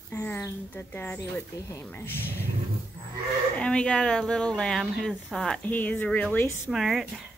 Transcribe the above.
And the daddy would be Hamish. And we got a little lamb who thought he's really smart.